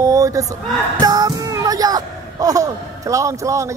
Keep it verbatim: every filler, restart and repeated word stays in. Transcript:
យទៅស្ដាំអាយ៉ាអូឆ្លងឆ្លង។